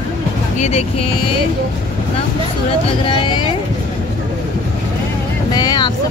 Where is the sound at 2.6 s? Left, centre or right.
Left.